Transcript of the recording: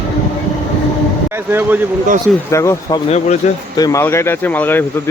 নেমে পড়েছি বনকাউসি, দেখো সব নেমে পড়েছে। তো এই মালগাড়িটা আছে, মালগাড়ির ভিতর দিয়ে।